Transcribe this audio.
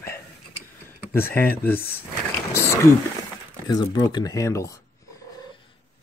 This scoop is a broken handle.